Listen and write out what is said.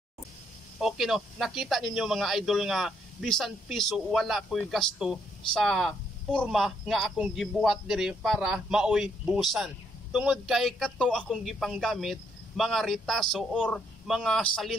Okay no, nakita ninyo mga idol nga bisan piso wala ko'y gasto sa porma nga akong gibuhat diri para maoy busan. Tungod kay kato akong gipanggamit mga ritaso or mga salin.